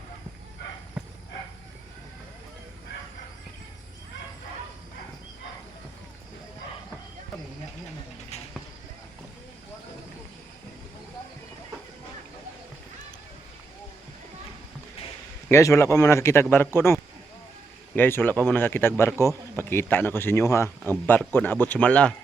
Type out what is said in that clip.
Guys, wala pa mo nakakita og barko, no. Guys, wala pa mo nakakita og barko. Pakita na ko sa inyo ha. Ang barko na abot sa Mala.